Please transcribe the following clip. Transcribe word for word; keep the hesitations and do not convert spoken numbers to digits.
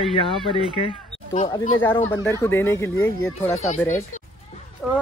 यहाँ पर एक है। तो अभी मैं जा रहा हूँ बंदर को देने के लिए ये थोड़ा सा ब्रेड।